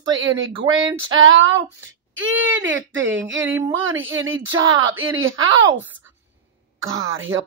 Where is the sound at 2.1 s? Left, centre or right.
Right.